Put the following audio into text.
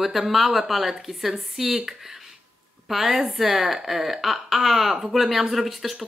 Te małe paletki, Sensique, Paese, AA, w ogóle miałam zrobić też